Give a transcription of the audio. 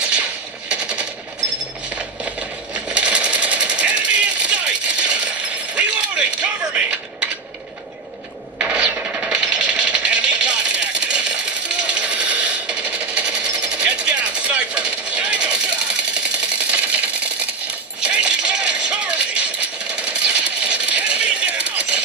Enemy in sight! Reloading! Cover me! Enemy contact! Get down, sniper! Tango! Changing mag! Cover me! Enemy down!